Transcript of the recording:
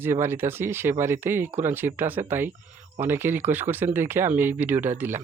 যে বাড়িতে আছি সে বাড়িতে এই কোরআন শরীফটা আছে, তাই অনেকে রিকোয়েস্ট করছেন দেখে আমি এই ভিডিওটা দিলাম।